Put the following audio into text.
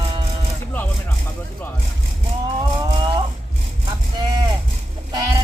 10 ล้อบ่แม่นหรอ ขับรถ 10 ล้อ บ่ ขับแต่